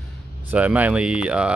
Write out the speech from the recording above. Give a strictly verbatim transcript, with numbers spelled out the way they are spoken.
So mainly uh,